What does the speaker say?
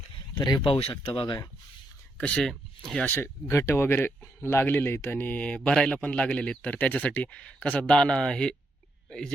तर हे पाहू शकता बघा कसे हे असे घट वगैरे लागलेले आहेत आणि भरायला पण लागलेले आहेत. तर त्याच्यासाठी कसं दाना हे.